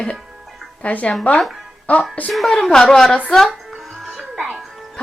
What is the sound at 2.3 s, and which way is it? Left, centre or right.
Speech, centre.